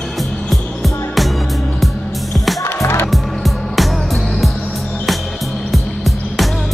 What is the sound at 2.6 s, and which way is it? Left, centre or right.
Music, left.